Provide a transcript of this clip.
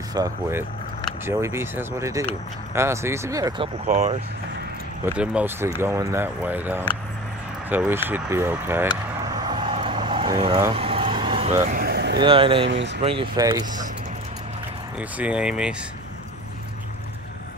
Fuck with. Joey B says what it do. So you see we got a couple cars, but they're mostly going that way though. So we should be okay. You know? But, yeah, all right, Amy's, bring your face. You see Amy's.